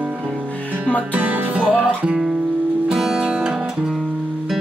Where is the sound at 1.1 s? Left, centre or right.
Right.